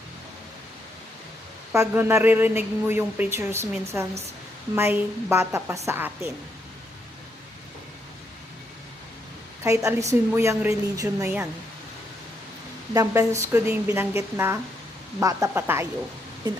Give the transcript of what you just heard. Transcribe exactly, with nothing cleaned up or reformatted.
Pag naririnig mo yung preachers minsan, may bata pa sa atin. Kahit alisin mo yung religion na yan. Ilang beses ko din binanggit na bata pa tayo. In